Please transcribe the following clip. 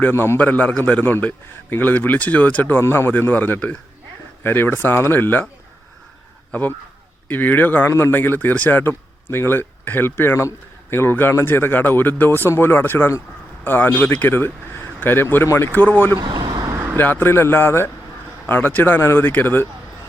Number എല്ലാവർക്കും തരുന്നുണ്ട്. നിങ്ങളിത് വിളിച്ച് ചോദിച്ചിട്ട് വന്നാൽ മതി എന്ന് പറഞ്ഞിട്ട്. കാര്യം ഇവിടെ സാധനമില്ല. അപ്പം ഈ വീഡിയോ കാണുന്നുണ്ടെങ്കിൽ തീർച്ചയായിട്ടും നിങ്ങൾ ഹെൽപ്പ് ചെയ്യണം. നിങ്ങൾ ഉദ്ഘാടനം ചെയ്ത കട ഒരു ദിവസം പോലും അടച്ചിടാൻ അനുവദിക്കരുത്. കാര്യം ഒരു മണിക്കൂർ പോലും രാത്രിയിലല്ലാതെ അടച്ചിടാൻ അനുവദിക്കരുത്.